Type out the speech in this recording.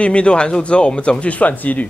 密度函数之后，我们怎么去算几率？